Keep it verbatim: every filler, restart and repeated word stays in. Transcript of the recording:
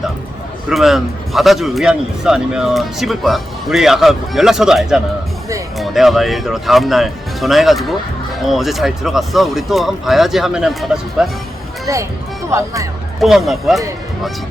그러면 받아줄 의향이 있어? 아니면 씹을 거야? 우리 아까 연락처도 알잖아. 네. 어, 내가 막 예를 들어 다음날 전화해가지고 어, 어제 잘 들어갔어? 우리 또 한번 봐야지 하면은 받아줄 거야? 네. 또 만나요. 또 만날 거야? 네. 아, 진짜?